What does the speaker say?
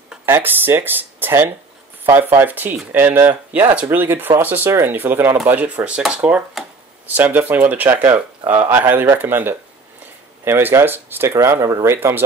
X6 1055T. And yeah, it's a really good processor, and if you're looking on a budget for a 6-core, Sam definitely one to check out. I highly recommend it. Anyways, guys, stick around. Remember to rate, thumbs up.